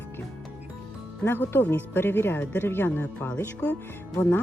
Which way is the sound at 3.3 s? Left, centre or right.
Left.